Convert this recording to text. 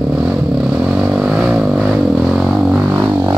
(no speech)